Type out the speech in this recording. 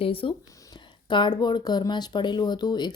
દઈશું. કાર્ડબોર્ડ ઘરમાં જ પડેલું હતું એ.